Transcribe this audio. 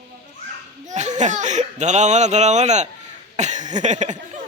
ধরা না, ধরা না।